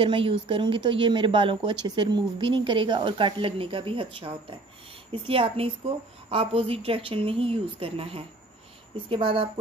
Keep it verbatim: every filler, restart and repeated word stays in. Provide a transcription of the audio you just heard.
अगर मैं यूज़ करूँगी तो ये मेरे बालों को अच्छे से रिमूव भी नहीं करेगा और कट लगने का भी खदशा होता है, इसलिए आपने इसको अपोजिट डायरेक्शन में ही यूज़ करना है। इसके बाद आपको।